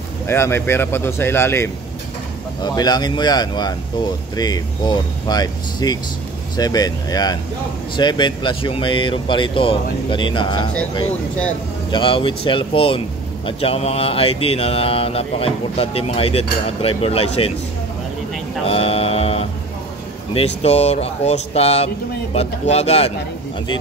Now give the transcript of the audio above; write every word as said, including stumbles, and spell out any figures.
Ayan, may pera pa doon sa ilalim. Uh, bilangin mo yan. one, two, three, four, five, six, seven. Ayan. seven plus yung mayroon pa rito. Kanina, ha? Okay. Cellphone, sir. Tsaka with cellphone. At tsaka mga I D na, na napaka-importante mga I D at mga driver license. Uh, Nestor Acosta Batwagan. Andito.